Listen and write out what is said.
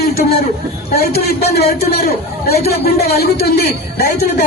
రైతులు ఇబ్బంది పడుతున్నారు, రైతుల గుండె వలుగుతుంది, రైతులు.